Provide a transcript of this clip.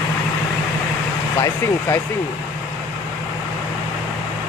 สายซิ่งสายซิ่ง